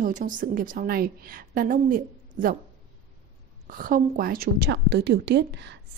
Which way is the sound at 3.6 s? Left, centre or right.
Right.